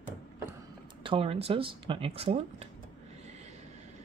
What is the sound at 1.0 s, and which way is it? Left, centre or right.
Speech, right.